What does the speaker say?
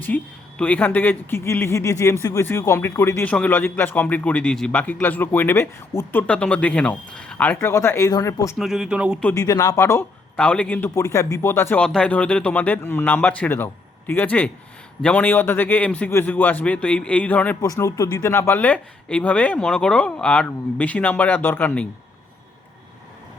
তো এখান থেকে কী কী লিখিয়ে দিয়েছি, MCQ SCQ complete করে দিয়ে সঙ্গে logic class complete করে দিয়েছি, বাকি ক্লাসগুলো করে নেবে, উত্তরটা তোমরা দেখে নাও। আরেকটা কথা, এই ধরনের প্রশ্ন যদি তোমরা উত্তর দিতে না পারো তাহলে কিন্তু পরীক্ষায় বিপদ আছে, অধ্যায় ধরে ধরে তোমাদের নাম্বার ছেড়ে দাও, ঠিক আছে? যেমন এই অধ্যায় থেকে এমসিকিউ এসিকিউ আসবে, তো এই ধরনের প্রশ্ন উত্তর দিতে না পারলে এইভাবে মনে করো আর বেশি নাম্বারে আর দরকার নেই।